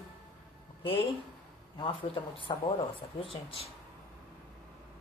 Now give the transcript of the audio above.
Ok? É uma fruta muito saborosa, viu, gente?